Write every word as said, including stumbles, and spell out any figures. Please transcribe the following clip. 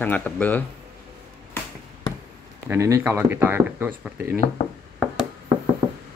Sangat tebel. Dan ini kalau kita ketuk seperti ini.